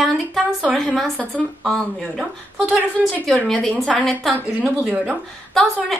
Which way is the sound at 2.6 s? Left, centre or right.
Right.